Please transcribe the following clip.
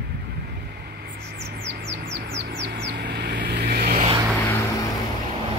(no speech)